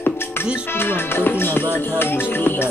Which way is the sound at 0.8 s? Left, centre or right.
Left.